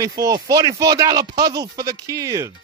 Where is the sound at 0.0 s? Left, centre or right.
Centre.